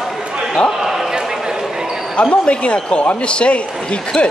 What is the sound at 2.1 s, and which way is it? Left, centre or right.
A man's voice, left.